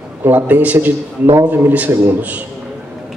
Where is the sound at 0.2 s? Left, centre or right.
Right.